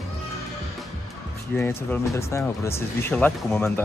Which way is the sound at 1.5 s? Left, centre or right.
Centre.